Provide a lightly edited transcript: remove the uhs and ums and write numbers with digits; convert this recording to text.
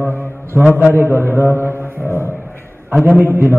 सहकार्य गरेर आगामी दिन।